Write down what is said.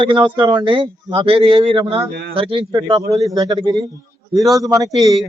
అందరికీ నమస్కారం అండి. నా పేరు ఏవి Ramana, Circle Inspector of Police, Venkatagiri. ఈ రోజు మనకి